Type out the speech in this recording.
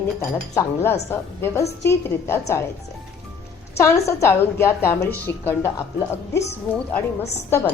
त्याला चांगलं असं व्यवस्थितरित्या चाळायचं आहे. छान असं चाळून घ्या, त्यामुळे श्रीखंड आपलं अगदी स्मूथ आणि मस्त.